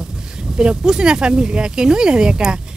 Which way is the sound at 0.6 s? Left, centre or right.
Centre.